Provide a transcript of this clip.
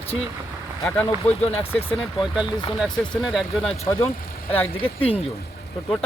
91 জন এক সেকশনের, 45 জন এক সেকশনের, একজন আর 6 জন, আর একদিকে 3 জন। তো টোটাল।